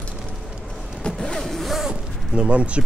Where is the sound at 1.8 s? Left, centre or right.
Right.